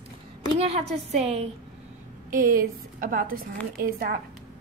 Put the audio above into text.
Thing I have to say is about this slime is that